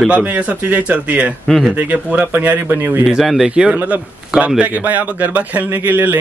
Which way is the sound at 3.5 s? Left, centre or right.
Centre.